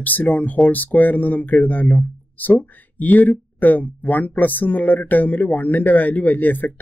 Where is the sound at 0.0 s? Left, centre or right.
Left.